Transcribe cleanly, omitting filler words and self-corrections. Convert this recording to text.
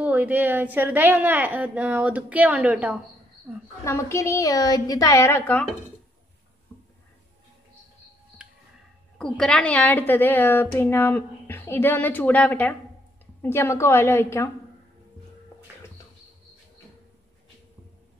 ഇത് ചെറുതായി ഒന്ന് ഒതുക്കേ വേണ്ടു കേട്ടോ. നമുക്കിനി ഇത് തയ്യാറാക്കാം. കുക്കറാണ് ഞാൻ എടുത്തത്. പിന്നെ ഇത് ഒന്ന് ചൂടാവട്ടെ, എന്നിട്ട് നമുക്ക് ഓയിൽ ഒഴിക്കാം.